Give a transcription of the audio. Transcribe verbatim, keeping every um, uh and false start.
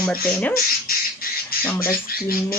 ആകുമ്പോഴത്തേനും നമ്മുടെ സ്കിന്ന്.